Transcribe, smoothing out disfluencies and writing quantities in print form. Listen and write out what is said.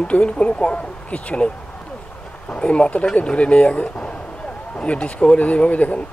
টোইন কোনো কিচ্ছু নেই। এই মাথাটাকে ধরে নেই আগে, যে ডিসকভারি যেভাবে দেখেন।